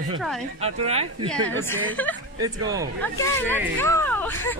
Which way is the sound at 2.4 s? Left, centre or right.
Centre.